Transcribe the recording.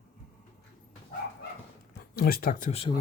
Ось так це все.